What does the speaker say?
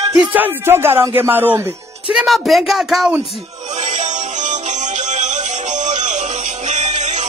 Ichonzi togara kunge marombe, tine mabhenki account.